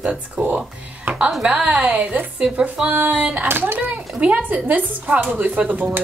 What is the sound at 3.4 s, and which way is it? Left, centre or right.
Speech, right.